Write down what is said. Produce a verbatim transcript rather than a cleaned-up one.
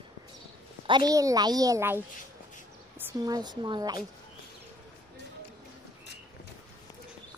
और ये लाई है, लाई, स्मॉल स्मॉल लाई।